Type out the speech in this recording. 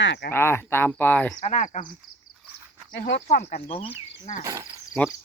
ไปตามไป ก็น่าก็ ในโฮสพร้อมกันบ่หน้า หมด